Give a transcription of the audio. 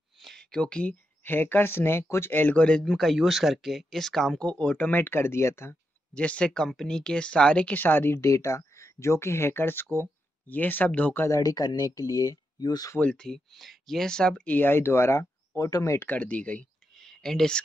क्योंकि हैकर्स ने कुछ एल्गोरिथम का यूज़ करके इस काम को ऑटोमेट कर दिया था, जिससे कंपनी के सारे के सारी डेटा जो कि हैकर्स को ये सब धोखाधड़ी करने के लिए यूज़फुल थी, यह सब एआई द्वारा ऑटोमेट कर दी गई। एंड।